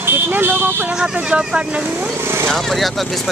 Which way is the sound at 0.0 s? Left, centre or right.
Right.